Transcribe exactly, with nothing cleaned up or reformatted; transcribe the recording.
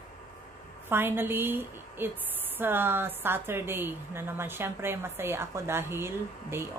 Finally, it's uh, Saturday na naman. Siyempre, masaya ako dahil day.